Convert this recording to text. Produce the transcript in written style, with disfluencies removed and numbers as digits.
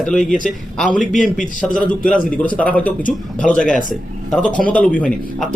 Settle হয়ে গিয়েছে। আওয়ামী লীগ বিএনপির সাথে যারা যুক্ত রাজনীতি করেছে তারা হয়তো কিছু ভালো জায়গায় আছে, তারা তো ক্ষমতা লোভী হয়নি। আর।